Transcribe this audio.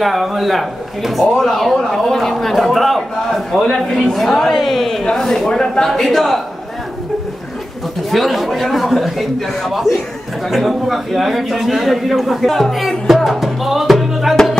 Vamos al lado. Hola, hola, hola. Encantado. Hola, felicidades. Buenas tardes. Construcciones. Gente abajo. Aquí no.